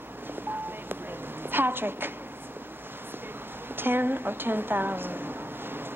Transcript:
Patrick, 10 or 10,000?